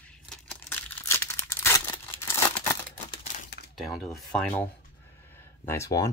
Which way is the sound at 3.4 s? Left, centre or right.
Left.